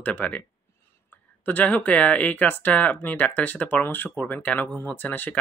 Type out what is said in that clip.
হতে পারে। তো যাই হোক, এই কাজটা আপনি ডাক্তারের সাথে পরামর্শ করবেন, কেন ঘুম হচ্ছে না সে।